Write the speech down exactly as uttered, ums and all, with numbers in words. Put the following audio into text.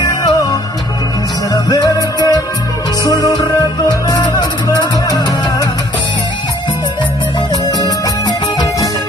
Quisiera verte solo un rato nada más.